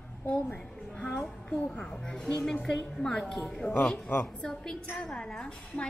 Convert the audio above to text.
我们好不好？你们可以 market, okay? So 冰茶完了买。